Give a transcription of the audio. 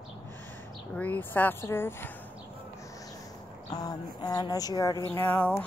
Refaceted. And as you already know,